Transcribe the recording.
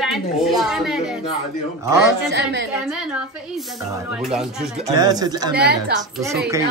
وسلمنا عليهم. عندك امانه فائزه. ولا عند جوج. ثلاثة الامانات. ثلاثة. وسكينة.